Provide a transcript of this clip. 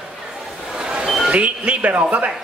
Libero, vabbè.